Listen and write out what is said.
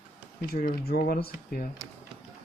Hiç öyle Joe bana sıktı ya.